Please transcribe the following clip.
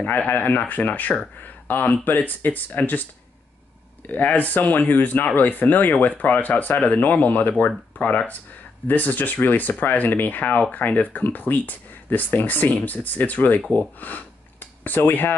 I'm actually not sure. But I'm just, as someone who's not really familiar with products outside of the normal motherboard products, this is just really surprising to me how kind of complete this thing seems. It's really cool. So we have